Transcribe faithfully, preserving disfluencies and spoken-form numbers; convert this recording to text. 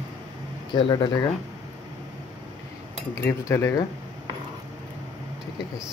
केला डलेगा, ग्रेप्स डलेगा, ठीक है गाइस।